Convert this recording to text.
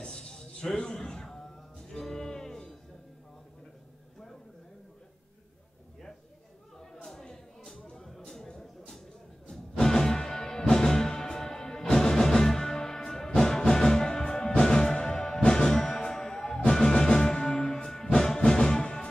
True?